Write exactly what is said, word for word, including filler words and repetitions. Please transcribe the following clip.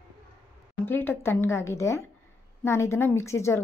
ಕಂಪ್ಲೀಟಾಗಿ ತಣ್ಣಗಾಗಿದೆ. ನಾನು ಇದನ್ನು ಮಿಕ್ಸಿ ಜಾರ್ಗೆ.